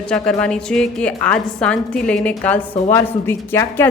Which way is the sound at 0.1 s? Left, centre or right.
Centre.